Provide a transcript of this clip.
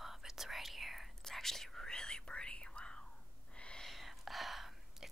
It's right here. It's actually really pretty. Wow.